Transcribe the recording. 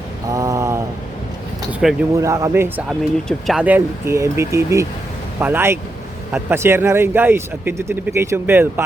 Subscribe nyo muna kami sa aming YouTube channel, KMB TV. Pa-like at pa-share na rin, guys, at pindutin notification bell.